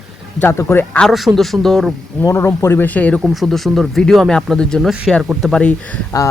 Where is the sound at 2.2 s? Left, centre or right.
Left.